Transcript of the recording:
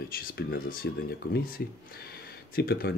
Чи спільне засідання комісій. Ці питання.